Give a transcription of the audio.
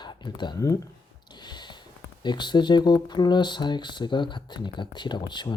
일단 x제곱 플러스 4x가 같으니까 t라고 치환.